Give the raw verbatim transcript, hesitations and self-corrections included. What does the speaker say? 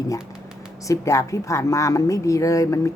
เนี่ย สิบดาบที่ผ่านมามันไม่ดีเลยมันมี